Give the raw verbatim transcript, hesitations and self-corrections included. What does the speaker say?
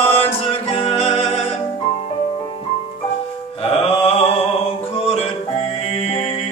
Again. How could it be?